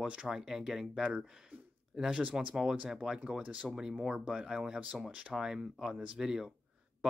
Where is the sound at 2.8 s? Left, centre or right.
Centre.